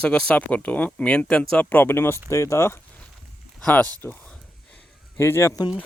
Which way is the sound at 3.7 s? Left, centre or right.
Centre.